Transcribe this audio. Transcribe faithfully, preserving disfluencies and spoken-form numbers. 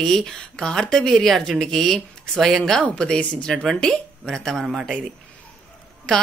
కార్తవీర్యార్జునుడికి స్వయంగా ఉపదేశించినటువంటి వ్రతం అన్నమాట ఇది.